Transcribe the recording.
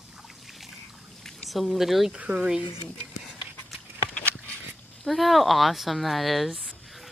So literally crazy. Look how awesome that is.